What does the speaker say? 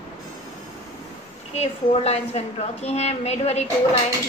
ये 4 लाइंस मैंने ड्रॉ की हैं। मिड वाली 2 लाइंस।